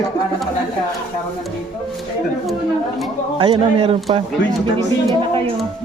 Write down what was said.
Ano pala siya nandito? Ayan na, meron pa. Binibigyan na kayo.